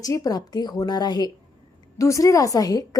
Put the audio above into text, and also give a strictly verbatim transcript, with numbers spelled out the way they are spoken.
प्राप्ती होणार आहे. दुसरी रास आहे.